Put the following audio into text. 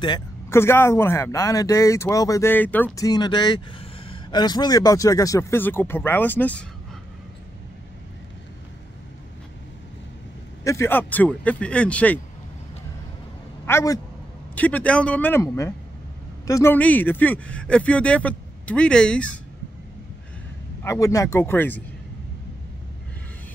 That. Because guys want to have 9 a day, 12 a day, 13 a day. And it's really about your, I guess, your physical paralysis. If you're up to it, if you're in shape, I would keep it down to a minimum, man. There's no need. If you're there for 3 days, I would not go crazy.